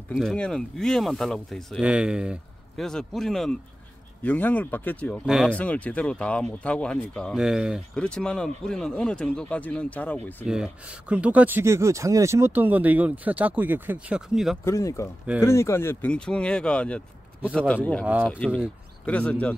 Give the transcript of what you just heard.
병충해는 위에만 달라붙어 있어요. 예. 그래서 뿌리는 영향을 받겠지요. 광합성을 제대로 다 못하고 하니까. 네. 그렇지만은 뿌리는 어느 정도까지는 자라고 있습니다. 예. 그럼 똑같이 이게 그 작년에 심었던 건데 이건 키가 작고 이게 키가 큽니다. 그러니까. 네. 그러니까 이제 병충해가 이제 붙었다는 이야기죠. 이미. 그래서 이제.